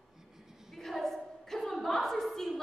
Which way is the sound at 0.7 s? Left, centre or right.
Centre.